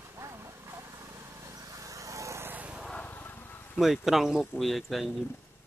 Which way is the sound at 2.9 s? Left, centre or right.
Left.